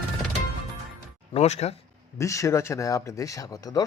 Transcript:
নমস্কার, বিশ্বের রচনায় আপনাদের স্বাগত।